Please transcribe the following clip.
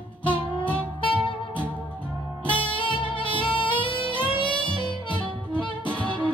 (no speech)